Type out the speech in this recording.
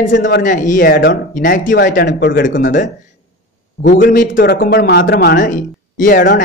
എന്ന് പറഞ്ഞ ഈ add on inactive ആയിട്ടാണ് ഇപ്പോൾ കിടക്കുന്നത്. ഗൂഗിൾ മീറ്റ് തുറക്കുമ്പോൾ മാത്രമാണ് ഈ ആഡ് ഓൺ.